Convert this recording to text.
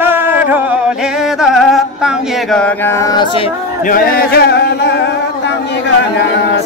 ढोलेदा ताङ्गे गङासे न्योए ज्याला ताङ्गे गङासे।